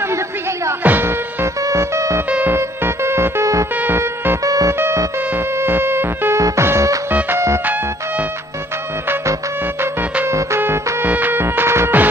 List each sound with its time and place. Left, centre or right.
0.8 s music: right
1.6 s music: right
4.5 s music: right
4.7 s music: right
7.1 s music: right
9.1 s music: right